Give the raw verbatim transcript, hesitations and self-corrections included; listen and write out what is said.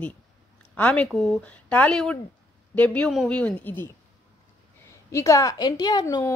ఆమెకు Tollywood debut movie ఇది. ఇక ఎన్టీఆర్ను.